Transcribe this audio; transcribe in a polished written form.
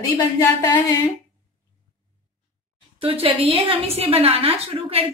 बन जाता है। तो चलिए हम इसे बनाना शुरू करते।